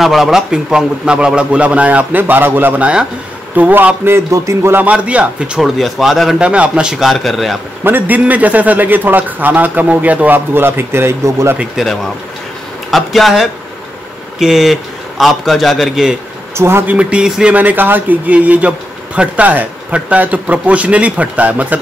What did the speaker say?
बड़ा बड़ा ping pong, इतना बड़ा बड़ा गोला बनाया आपने, 12 गोला बनाया, तो वो आपने 2-3 गोला मार दिया, फिर छोड़ दिया उसको, आधा घंटा में अपना शिकार कर रहे हैं आप। माने दिन में जैसे ऐसा लगे थोड़ा खाना कम हो गया तो आप गोला फेंकते रहे, 1-2 गोला फेंकते रहे वहाँ। अब क्या है कि आपका जा कर के चूहा की मिट्टी, इसलिए मैंने कहा कि ये जब फटता है तो प्रोपोर्शनली फटता है, मतलब।